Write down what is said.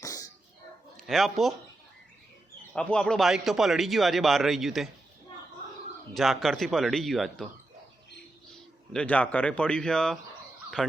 હે આપો આપો, આપણું બાઇક તો પલળી ગયું આજે, બહાર રહી ગયું તે ઝાકરથી પલળી ગયું આજ તો. જો ઝાકરે પડ્યું છે.